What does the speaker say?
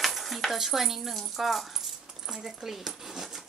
มีตัวช่วยนิดนึงก็ ไม่จะกรีด